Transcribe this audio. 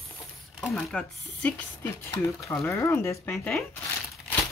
Oh my god, 62 color on this painting.